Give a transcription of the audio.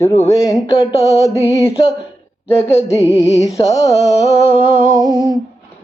తిరువేంకటాధీశ జగదీశ.